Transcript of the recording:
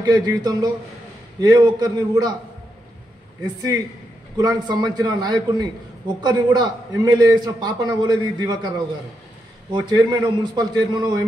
రాజకీయ జీవితంలో ఏ ఒక్కరిని కూడా ఎస్సీ కులానికి సంబంధించిన నాయకుడిని ఒక్కరిని కూడా ఎమ్మెల్యే చేసిన పాపన పోలేదు ఈ దివాకర్ రావు గారు. ఓ chairman, ఓ municipal chairman, ఓ.